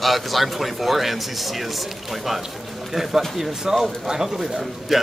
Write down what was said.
Because I'm 24 and CCC is 25. Okay, but even so, I hope you'll be there. Yeah.